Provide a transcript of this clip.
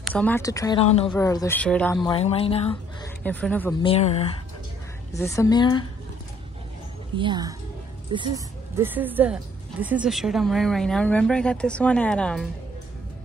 So I'm gonna have to try it on over the shirt I'm wearing right now in front of a mirror. Is this a mirror? Yeah. This is the shirt I'm wearing right now. Remember I got this one at